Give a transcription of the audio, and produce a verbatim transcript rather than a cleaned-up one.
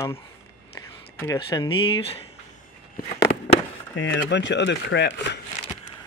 Um, I gotta send these and a bunch of other crap.